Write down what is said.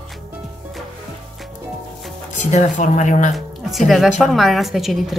Si deve formare una Si deve formare una specie di